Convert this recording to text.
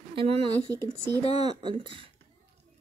I don't know if you can see that.